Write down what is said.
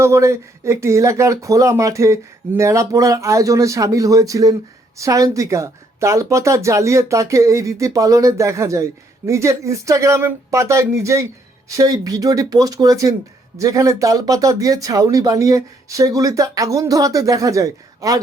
নগরে একটি এলাকার খোলা মাঠে ন্যাড়া পোড়ার আয়োজনে সামিল হয়েছিলেন সায়ন্তিকা। তালপাতা জ্বালিয়ে তাকে এই রীতি পালনে দেখা যায়। নিজের ইনস্টাগ্রামের পাতায় নিজেই সেই ভিডিওটি পোস্ট করেছেন, যেখানে তালপাতা দিয়ে ছাউনি বানিয়ে সেগুলিতে আগুন ধরাতে দেখা যায়। আর